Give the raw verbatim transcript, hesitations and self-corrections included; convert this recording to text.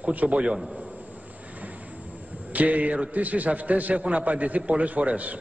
Κουτσομπολιών. Και οι ερωτήσεις αυτές έχουν απαντηθεί πολλές φορές.